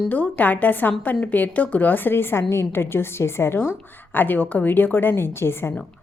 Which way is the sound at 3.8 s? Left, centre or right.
Left.